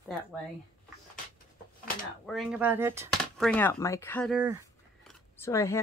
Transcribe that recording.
That way I'm not worrying about it. Bring out my cutter. So I have